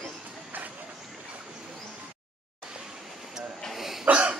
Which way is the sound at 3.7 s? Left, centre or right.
Centre.